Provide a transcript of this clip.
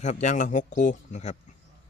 ครับอย่างละ6คู่นะครับ